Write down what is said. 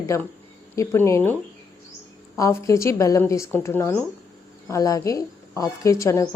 ఇప్పుడు నేను half KG బెల్లం తీసుకుంటున్నాను. అలాగే హాఫ్ కేజీ శనగ.